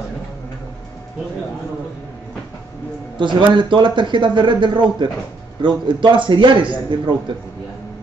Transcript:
Entonces van en todas las tarjetas de red del router, todas las seriales del router.